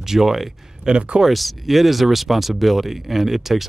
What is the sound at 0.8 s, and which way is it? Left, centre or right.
Speech, right.